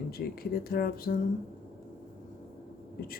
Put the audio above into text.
İkili trabzanım.